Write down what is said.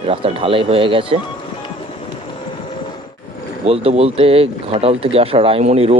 রাস্তা ঢালাই হয়ে গেছে। বলতে বলতে ঘাটাল থেকে আসা রায়মনি রোড।